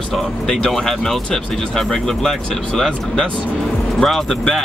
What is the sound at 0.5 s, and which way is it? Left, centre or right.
Speech, centre.